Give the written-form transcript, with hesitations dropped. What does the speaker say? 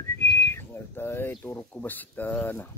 Ngaltay, turok ko basitan.